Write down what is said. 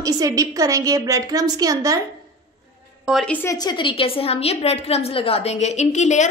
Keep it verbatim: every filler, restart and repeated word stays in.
इसे डिप करेंगे bread crumbs के अंदर और इसे अच्छे तरीके से हम ये ब्रेड क्रम्स लगा देंगे। इनकी लेयर।